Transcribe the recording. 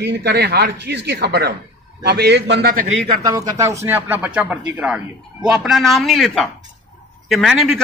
यकीन करें, हर चीज की खबर है। अब एक बंदा तकरीर करता है, वो कहता है उसने अपना बच्चा भर्ती करा लिया, वो अपना नाम नहीं लेता कि मैंने भी।